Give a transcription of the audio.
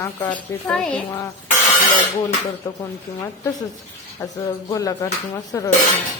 आकार देतं किंवा आपलं गोल करतं कोण किंवा तसंच असं गोलाकार किंवा सरळ.